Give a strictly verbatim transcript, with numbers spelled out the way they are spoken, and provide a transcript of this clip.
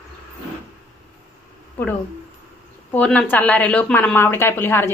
ఇప్పుడు పూర్ణం చల్లారేలోపు మనం మామిడికాయ పులిహార.